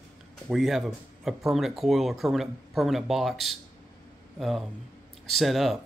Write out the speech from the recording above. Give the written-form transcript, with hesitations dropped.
where you have a permanent coil or permanent box set up.